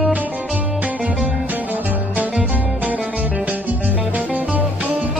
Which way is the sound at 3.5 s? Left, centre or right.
Right.